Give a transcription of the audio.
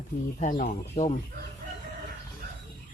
พี่พาน้องชม